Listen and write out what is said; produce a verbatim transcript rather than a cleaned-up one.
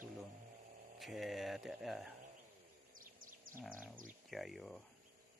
Tolong share tak dah. Ha, Wijaya.